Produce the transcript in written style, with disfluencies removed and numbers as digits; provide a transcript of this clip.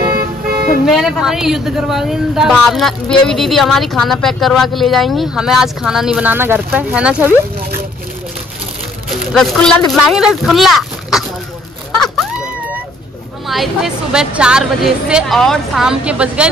मैंने पता नहीं युद्ध करवा दी। भावना बेबी दीदी हमारी खाना पैक करवा के ले जाएंगी, हमें आज खाना नहीं बनाना घर पे, है ना छवि? रसगुल्ला दिखाएंगे, रसगुल्ला। हम आए थे सुबह 4 बजे से और शाम के बज गए।